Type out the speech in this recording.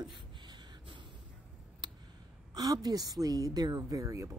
Obviously, there are variables.